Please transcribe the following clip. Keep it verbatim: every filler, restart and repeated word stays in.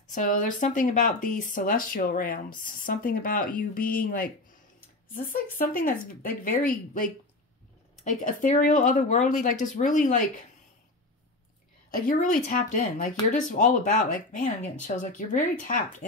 So there's something about the celestial realms, something about you being like, is this like something that's like very like, like ethereal, otherworldly, like just really like, like you're really tapped in. Like you're just all about like, man, I'm getting chills. Like you're very tapped